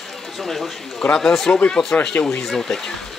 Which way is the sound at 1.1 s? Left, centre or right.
Centre.